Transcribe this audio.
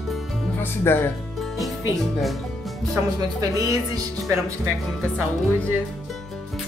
Não faço ideia. Enfim, estamos muito felizes, esperamos que venha com muita saúde.